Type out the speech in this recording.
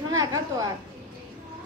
Akatuak.